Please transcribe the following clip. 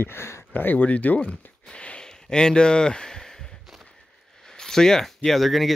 Hi, what are you doing? And so yeah, they're gonna get